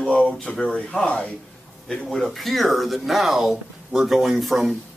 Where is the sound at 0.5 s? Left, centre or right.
Left.